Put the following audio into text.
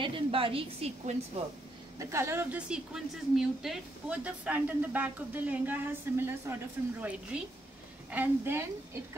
And bareek sequence work. The color of the sequence is muted. Both the front and the back of the lehenga has similar sort of embroidery. And then it